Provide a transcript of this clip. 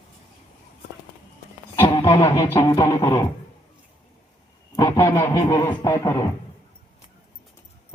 चिंता नाही चिंतन करो, प्रथा नाही व्यवस्था करो.